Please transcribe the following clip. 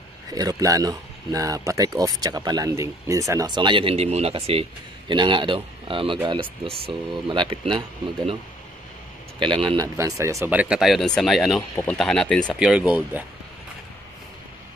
Eroplano na pa-take off tsaka pa-landing minsan, no. So ngayon hindi muna kasi yun na nga daw, mag alas 2, so malapit na mag ano. So, kailangan na advance tayo. So balik na tayo doon sa may ano, pupuntahan natin sa Puregold.